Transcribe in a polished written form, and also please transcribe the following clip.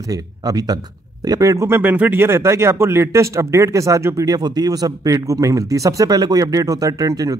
थे अभी तक। तो ये पेड ग्रुप में बेनिफिट ये रहता है कि आपको लेटेस्ट अपडेट के साथ जो पीडीएफ होती है वो सब पेड ग्रुप में ही मिलती है। सबसे पहले कोई अपडेट होता है, ट्रेंड चेंज होता है।